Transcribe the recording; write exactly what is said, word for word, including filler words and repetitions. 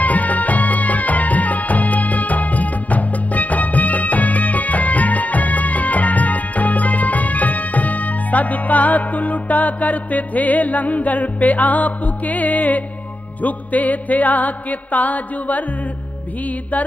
सदका तो लुटा करते थे लंगर पे आपके, झुकते थे आके ताजवर भी दर।